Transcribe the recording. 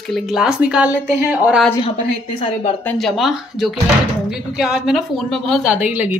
के लिए ग्लास निकाल लेते हैं। और आज यहाँ पर है इतने सारे बर्तन जमा जो कि मैं धोऊंगी, क्योंकि आज मैं ना फ़ोन में बहुत ज़्यादा ही लगी।